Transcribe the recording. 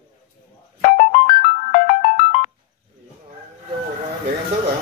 Điện anh Tước rồi.